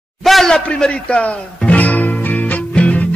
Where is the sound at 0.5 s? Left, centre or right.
Centre.